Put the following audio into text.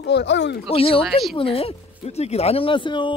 아유, 얘 엄청 이쁘네. 솔직히 안녕하세요.